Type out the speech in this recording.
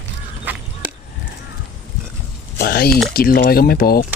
ไปกินลอยก็ไม่บอก